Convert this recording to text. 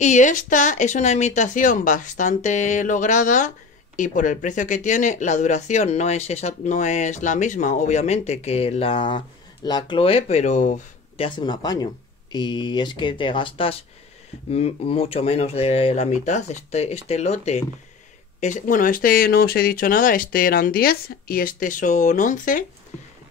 Y esta es una imitación bastante lograda y por el precio que tiene, la duración no es la misma, obviamente, que la Chloé, pero te hace un apaño. Y es que te gastas mucho menos de la mitad. Este lote es, bueno, este no os he dicho nada, este eran 10 y este son 11.